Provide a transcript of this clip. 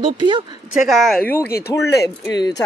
높이요? 제가 여기 돌레, 자.